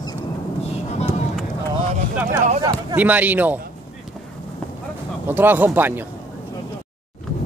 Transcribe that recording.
Di Marino. Non trova compagno.